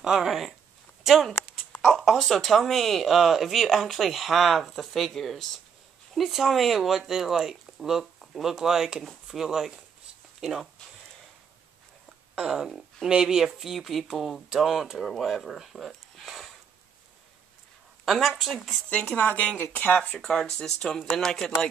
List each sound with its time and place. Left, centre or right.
0.0 s speech: centre
12.4 s speech: centre
18.0 s speech: centre
19.1 s speech: left
20.2 s speech: centre